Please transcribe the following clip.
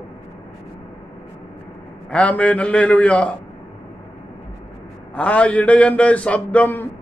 ആമേൻ, hallelujah. ആ ഇടയന്റെ ശബ്ദം.